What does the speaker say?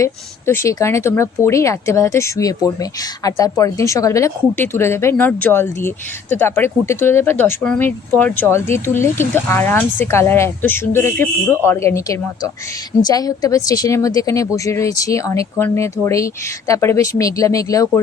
তো সেই কারণে তোমরা পরেই রাত্রেবেলাতে শুয়ে পড়বে, আর তার পরের দিন সকালবেলা খুঁটে তুলে দেবে, নট জল দিয়ে। তো তারপরে খুঁটে তুলে দেবে, 10-15 মিনিট পর জল দিয়ে তুললেই কিন্তু আরামসে কালার এত সুন্দর আসবে, পুরো অর্গ্যানিকের মতো। যাই হোক, তারপর স্টেশনের মধ্যে এখানে বসে রয়েছি অনেকক্ষণ ধরেই। তারপরে বেশ মেঘলা মেঘলাও।